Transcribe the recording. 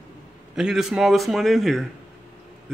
And he's the smallest one in here.